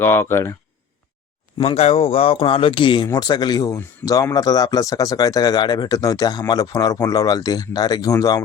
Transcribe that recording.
गावाकडं. मग काय हो, गावाकडून आलो की मोटरसायकल घेऊन जाऊ म्हणलं. आता आपल्या सकाळ सकाळी त्या काय गाड्या भेटत नव्हत्या, आम्हाला फोनावर फोन लावला ते डायरेक्ट घेऊन जाऊ.